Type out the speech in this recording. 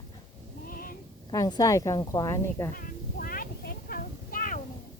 ข้างซ้ายข้างขวานี่ก็ ข้างขวานี่เป็นข้าวเจ้านี่